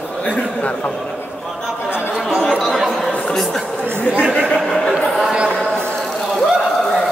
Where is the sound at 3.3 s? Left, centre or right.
Centre.